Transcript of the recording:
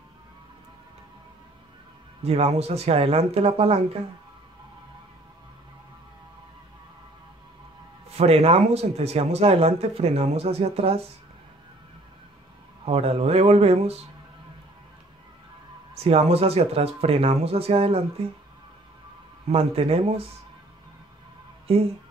Llevamos hacia adelante la palanca, frenamos, entonces si vamos adelante, frenamos hacia atrás, ahora lo devolvemos, si vamos hacia atrás, frenamos hacia adelante, mantenemos y